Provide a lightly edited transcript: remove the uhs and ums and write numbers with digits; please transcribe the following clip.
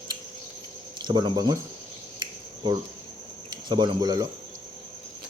Sabaw ng bangus or sabaw ng bulalo.